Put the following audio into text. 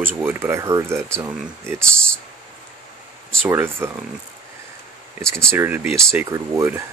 Rosewood, but I heard that it's sort of it's considered to be a sacred wood.